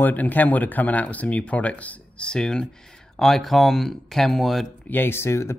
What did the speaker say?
And Kenwood are coming out with some new products soon. ICOM, Kenwood, Yaesu, the